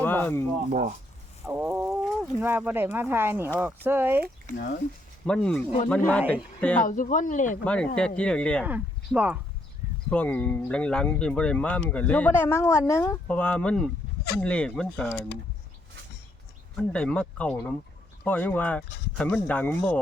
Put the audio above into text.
ว่า บ่ โอ้เห็นว่าบ่ได้มาทายนี่ออกเสย มันมาตั้งแต่ เขาสุคนเลข มาตั้งแต่ที่แรก บ่ ๆช่วงหลังๆที่บ่ได้มามันก็เลย หนูบ่ได้มางวดหนึง เพราะว่ามันเลขมันก็มันได้มาเก่าเนาะพ่อยังว่าคันมันดังมันบ่